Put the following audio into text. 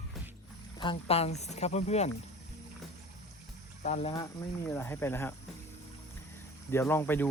ทางตันครับเพื่อนๆ ตันแล้วฮะ ไม่มีอะไรให้ไปแล้วฮะ เดี๋ยวลองไปดู